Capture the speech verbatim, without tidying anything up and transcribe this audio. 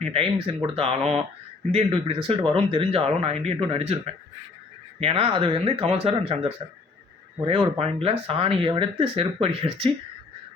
நீங்கள் time machine கொடுத்தாலும், Indian two இப்படி ரிசல்ட் வரும்னு தெரிஞ்சாலும் நான் இந்தியன் டூ நடிச்சிருப்பேன். ஏன்னா அது வந்து Kamal sir and Shankar sir. ஒரே ஒரு பாயிண்டில் சாணியை எடுத்து செருப்படி அடித்து.